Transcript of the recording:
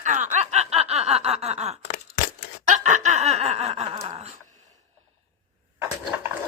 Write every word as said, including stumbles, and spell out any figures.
아, 아, 아, 아, 아, 아, 아, 아, 아, 아, 아, 아, 아, 아.